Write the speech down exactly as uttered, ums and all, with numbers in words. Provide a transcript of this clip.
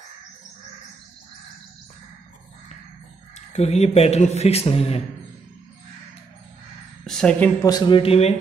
क्योंकि ये pattern fix नहीं है। सेकंड पॉसिबिलिटी में।